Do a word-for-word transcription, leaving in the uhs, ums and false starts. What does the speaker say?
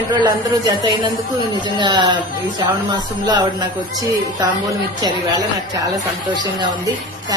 వాళ్ళందరూ జత అయినందుకు నిజంగా ఈ శ్రావణ మాసంలో ఆవిడ నాకు వచ్చి తాంబూలం ఇచ్చారు. ఈవేళ నాకు చాలా సంతోషంగా ఉంది.